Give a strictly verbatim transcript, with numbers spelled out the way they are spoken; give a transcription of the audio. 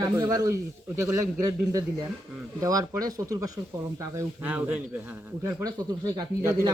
আমি এবার ওই ওইটা করলাম, গ্রেড বিমটা দিলাম, দেওয়ার পরে চতুর্পাশের কলমটা আগে উঠে হ্যাঁ, উঠে নিবে, হ্যাঁ হ্যাঁ। উঠার পরে চতুর্পাশে গাঁথনিটা দিলাম।